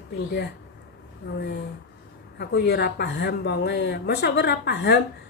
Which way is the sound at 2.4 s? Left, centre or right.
Left.